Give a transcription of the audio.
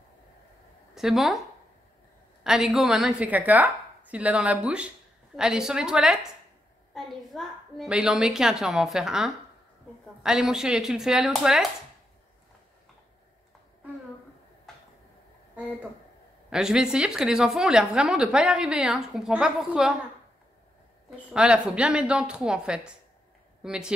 C'est bon? Allez, go, maintenant il fait caca. S'il l'a dans la bouche. Allez, sur les toilettes. Allez, va. Bah, il en met qu'un, tiens, on va en faire un. D'accord. Allez, mon chéri, tu le fais aller aux toilettes? Alors. Attends. Je vais essayer parce que les enfants ont l'air vraiment de pas y arriver, hein. Je comprends pas pourquoi. Voilà. Voilà, faut bien mettre dans le trou en fait. Vous mettiez